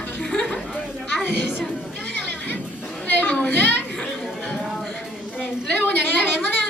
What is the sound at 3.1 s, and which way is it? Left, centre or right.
Children playing, left.